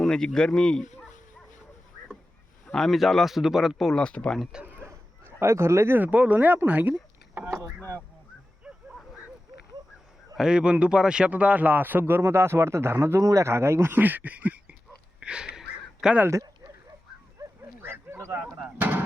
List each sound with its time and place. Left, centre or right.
0.0 s speech: centre
2.7 s speech: centre
3.8 s speech: centre
4.0 s speech: left
4.6 s a sound: right
5.2 s speech: right
6.0 s speech: right
10.3 s speech: centre
11.3 s speech: right
12.2 s speech: right
14.0 s a sound: right
15.2 s a sound: centre
18.8 s a sound: right